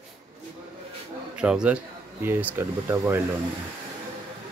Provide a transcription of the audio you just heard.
Trouser, ये इसका दुपट्टा wild lawn में है।